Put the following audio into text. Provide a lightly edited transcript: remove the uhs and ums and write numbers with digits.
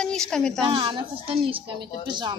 Штанишками там. Да, она со штанишками, это пижама.